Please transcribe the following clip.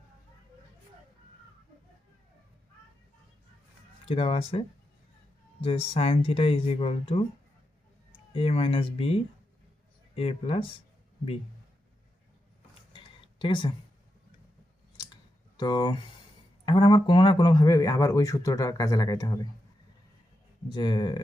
কি দেওয়া আছে যে sine theta is equal to a minus b, a plus b, ঠিক আছে? তো এখন আমার কোনো না কোনোভাবে আবার ওই সূত্রটা কাজে লাগাইতে হবে যে।